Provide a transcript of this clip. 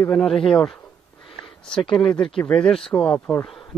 बना रहे और सेकेंडली इधर की वेदर्स को आप और।